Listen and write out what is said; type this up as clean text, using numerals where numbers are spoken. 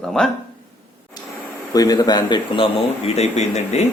పొయ్యి మీద ప్యాన్ పెట్టుకుందాము. హీట్ అయిపోయిందండి.